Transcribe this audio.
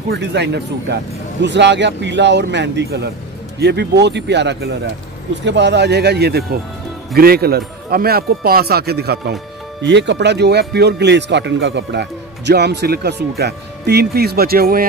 बिल्कुल designer suit है। दूसरा आ गया पीला और मेहंदी कलर, ये भी बहुत ही प्यारा कलर है। उसके बाद आ जाएगा ये देखो ग्रे कलर। अब मैं आपको पास आके दिखाता हूँ। ये कपड़ा जो है pure glaze cotton का कपड़ा है, जाम सिल्क का सूट है। 3 पीस बचे हुए हैं।